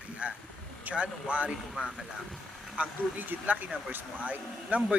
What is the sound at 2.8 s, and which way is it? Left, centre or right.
Speech, right.